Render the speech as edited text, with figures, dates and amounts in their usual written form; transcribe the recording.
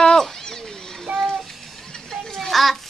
Out.